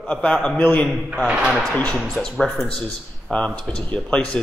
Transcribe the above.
About a million annotations, that's references to particular places.